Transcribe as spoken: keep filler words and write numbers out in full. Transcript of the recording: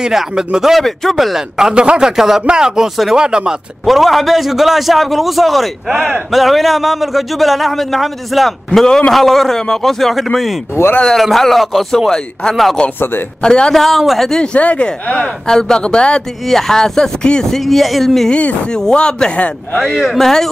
Axmed Madoobe Jubbaland hadda kolka kada ma aqoonsani, waa dhammaatay. War waxa beeshka golaha shacabka lagu soo qoray madaxweynaha maamulka Jubbaland Axmed Maxamed Islaan. Madoobe maxaa looga reebay? Ma aqoonsiga wax ka dhiman yihiin? War adeera, maxaa loo aqoonsan waaye? Hana aqoonsadee. Aryaadhaha aan wax idiin sheege, Albaqdaadi iyo xaasaskiisii iyo ilmihiisii waa baxeen. Mahay.